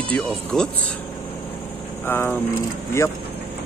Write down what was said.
Of goats. Yep.